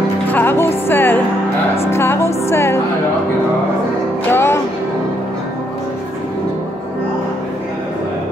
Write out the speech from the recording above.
Karussell. Das Karussell. Ah ja, genau. Da.